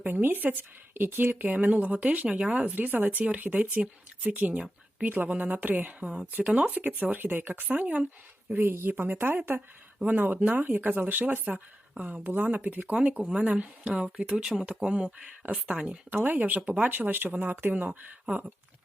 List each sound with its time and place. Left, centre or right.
0.0 s speech: right
2.7 s speech: right
4.5 s a sound: right
5.0 s speech: right
6.4 s speech: right
7.7 s speech: right
8.5 s speech: right
10.1 s speech: right
14.0 s speech: centre
14.8 s speech: right
16.0 s speech: right
16.6 s speech: right
16.8 s speech: right
17.8 s speech: right